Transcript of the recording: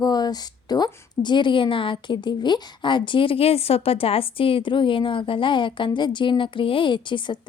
ಅಷ್ಟು ಜೀರಿಗೆನ ಹಾಕಿದ್ದೀವಿ. ಆ ಜೀರಿಗೆ ಸ್ವಲ್ಪ ಜಾಸ್ತಿ ಇದ್ದರೂ ಏನೂ ಆಗೋಲ್ಲ, ಯಾಕಂದರೆ ಜೀರ್ಣಕ್ರಿಯೆ ಹೆಚ್ಚಿಸುತ್ತೆ.